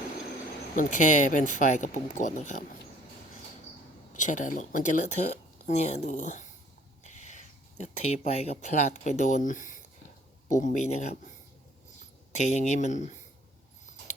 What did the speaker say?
มันแค่เป็นไฟกับปุ่มกดนะครับ ใช่ได้หรอกมันจะเลอะเทอะเนี่ยดู เทไปก็พลาดไปโดน ปุ่มอีกนะครับ เทอย่างนี้มัน